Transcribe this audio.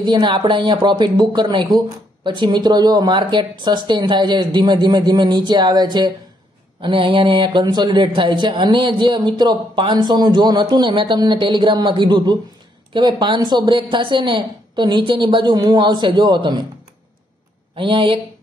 અને આપણે અહીંયા પ્રોફિટ બુક કરી નાખ્યું. પછી મિત્રો, જો માર્કેટ સસ્ટેન થાય છે, ધીમે ધીમે ધીમે નીચે આવે છે અને અહીંયા ને અહીંયા કન્સોલિડેટ થાય છે. અને જે મિત્રો 500નું ઝોન હતું ને, મેં તમને ટેલિગ્રામમાં કીધું હતું કે ભાઈ, 500 બ્રેક થશે ને તો નીચેની બાજુ મૂવ આવશે. જુઓ તમે, અહીંયા એક.